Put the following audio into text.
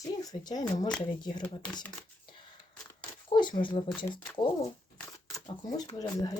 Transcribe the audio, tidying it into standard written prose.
Всіх, звичайно, може відігруватися. В когось, можливо, частково, а комусь може взагалі.